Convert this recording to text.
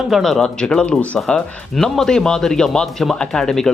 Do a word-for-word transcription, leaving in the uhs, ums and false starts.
ತೆಲಂಗಾಣ ರಾಜ್ಯಗಳಲ್ಲೂ ಸಹ ನಮ್ಮದೇ ಮಾದರಿಯ ಮಾಧ್ಯಮ ಅಕಾಡೆಮಿಗಳ.